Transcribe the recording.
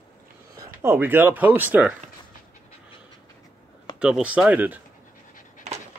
Oh, we got a poster. Double-sided.